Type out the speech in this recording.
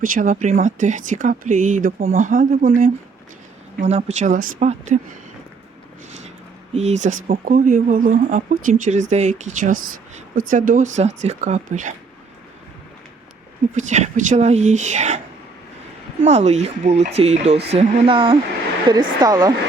Почала приймати ці каплі, їй допомагали вони. Вона почала спати, їй заспокоювало, а потім через деякий час оця доза цих капель почала їй, мало їх було цієї дози. Вона перестала.